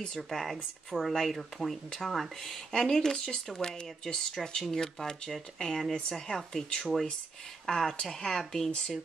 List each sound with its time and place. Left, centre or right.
0.0 s speech: centre
5.9 s speech: centre